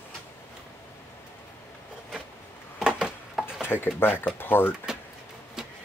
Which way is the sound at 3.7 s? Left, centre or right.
Left.